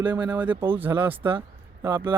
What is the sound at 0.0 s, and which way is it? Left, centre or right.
Speech, centre.